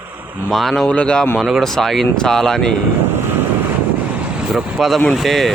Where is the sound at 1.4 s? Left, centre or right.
Centre.